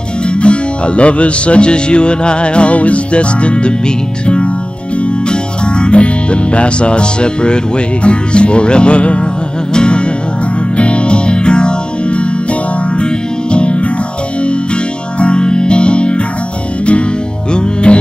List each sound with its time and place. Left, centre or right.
0.3 s music: left
5.3 s speech: left
9.8 s music: left
15.1 s music: left
17.5 s music: left